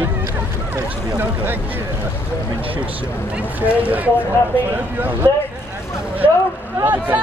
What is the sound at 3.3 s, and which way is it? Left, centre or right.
Speech, right.